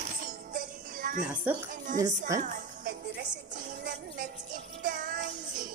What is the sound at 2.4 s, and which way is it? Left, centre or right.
Music, right.